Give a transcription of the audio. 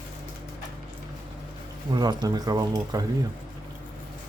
Ужасна микроволновка гріє.